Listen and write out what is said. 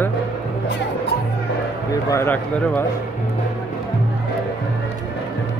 Bir bayrakları var.